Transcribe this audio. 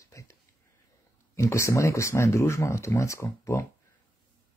Pejt. In ko se malenkost manj družimo, avtomatsko bo.